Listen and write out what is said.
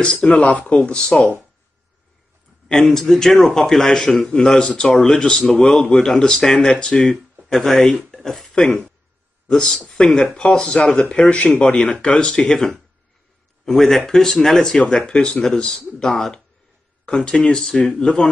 Inner life called the soul. And the general population and those that are religious in the world would understand that to have a thing, this thing that passes out of the perishing body and it goes to heaven, and where that personality of that person that has died continues to live on.